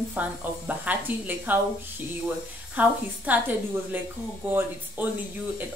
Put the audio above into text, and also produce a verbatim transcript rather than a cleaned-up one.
Fan of Bahati, like how he was, how he started, he was like, oh God, it's only you and.